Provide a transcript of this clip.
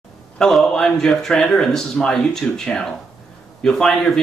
Hello, I'm Jeff Trander, and this is my YouTube channel. You'll find here